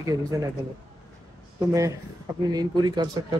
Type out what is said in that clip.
Reasonable है, तो मैं अपनी नींद पूरी कर सकता।